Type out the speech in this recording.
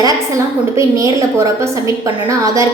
Xerox எல்லாம் கொண்டு போய் நேரில் போகிறப்ப சப்மிட் பண்ணணும். ஆதார்.